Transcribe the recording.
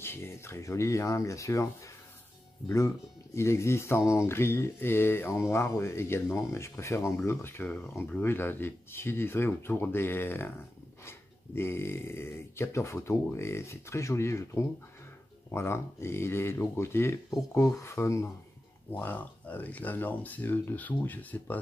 Qui est très joli, hein, bien sûr. Bleu. Il existe en gris et en noir également, mais je préfère en bleu parce que en bleu, il a des petits liserés autour des capteurs photo et c'est très joli, je trouve. Voilà, et il est logoté Pocophone. Voilà, avec la norme CE dessous, je ne sais pas.